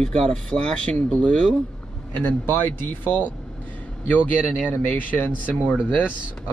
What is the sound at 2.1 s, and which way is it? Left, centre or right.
Speech, left.